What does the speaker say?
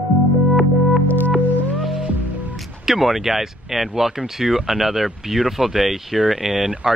Good morning, guys, and welcome to another beautiful day here in